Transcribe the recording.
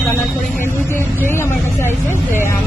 জানার পরে হে নিজে যেই আমার কাছে আইছে যে।